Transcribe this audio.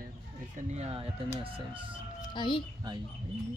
Él ya tenía 6. Ahí. Ahí.